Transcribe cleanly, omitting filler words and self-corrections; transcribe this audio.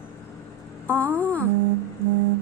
อ๋อ